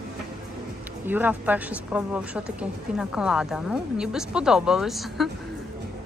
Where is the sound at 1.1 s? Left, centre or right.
Centre.